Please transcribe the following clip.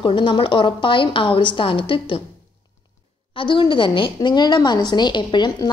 കൊണ്ട് നമ്മൾ ഉറപ്പായും ആ ഒരു സ്ഥാനത്തെത്തും. അതുകൊണ്ട് തന്നെ നിങ്ങളുടെ മനസ്സിനെ എപ്പോഴും